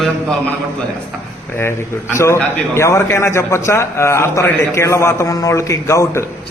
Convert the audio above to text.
మనం కూడా చేస్తా. Very good. So ఎవరికైనా చెప్పొచ్చా ఆర్థరైటిస్ కీళ్ల వాతం ఉన్న వాళ్ళకి గౌట్?